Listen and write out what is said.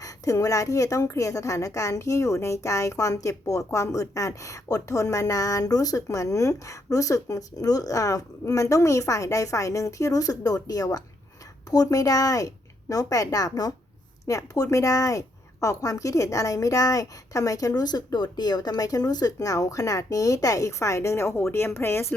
ถึงเวลาที่จะต้องเคลียร์สถานการณ์ที่อยู่ในใจความเจ็บปวดความอึดอัด อดทนมานาน รู้สึกเหมือนรู้สึกรู้มันต้องมีฝ่ายใดฝ่ายหนึ่งที่รู้สึกโดดเดี่ยวอะ พูดไม่ได้เนาะแปดดาบเนาะ เนี่ยพูดไม่ได้ ออกความคิดเห็นอะไรไม่ได้ทำไมฉันรู้สึกโดดเดี่ยวทำไมฉันรู้สึกเหงาขนาดนี้ แต่อีกฝ่ายหนึ่งเนี่ยโอ้โห The Empress.